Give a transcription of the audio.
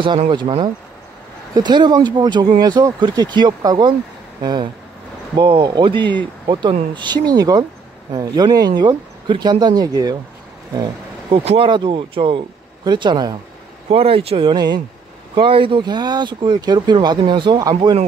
하는 거지만은 그 테러 방지법을 적용해서 그렇게 기업가건, 뭐 어디 어떤 시민이건, 연예인이건 그렇게 한다는 얘기예요. 그 구하라도 그랬잖아요. 구하라 있죠, 연예인. 그 아이도 계속 그 괴롭힘을 받으면서 안 보이는.